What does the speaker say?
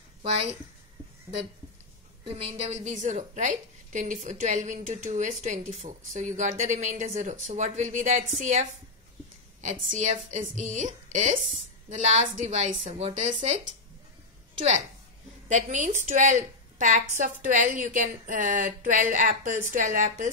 Why? The remainder will be 0, right? 24, 12 into 2 is 24. So you got the remainder 0. So what will be the HCF? HCF is E is the last divisor. What is it? 12. That means 12 packs of 12, you can 12 apples, 12 apples.